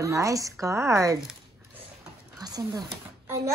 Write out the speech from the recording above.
Nice card. Asan daw?